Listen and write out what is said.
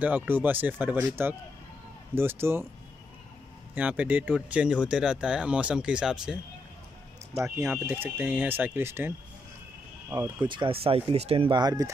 अक्टूबर से फरवरी तक। दोस्तों यहाँ पे डेट वेट change होते रहता है मौसम के हिसाब से। बाकी यहाँ पे देख सकते हैं यह है साइकिल स्टैंड, और कुछ का साइकिल स्टैंड बाहर भी था।